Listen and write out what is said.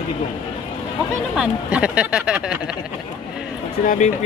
Okay naman. Pag sinabing